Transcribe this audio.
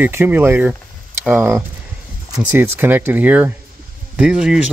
The accumulator, you can see it's connected here. These are usually